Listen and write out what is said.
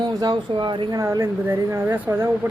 હું જાઉં છું આ રીંગણા લઈને, બધા રીંગણા વેચવા જવું પડશે.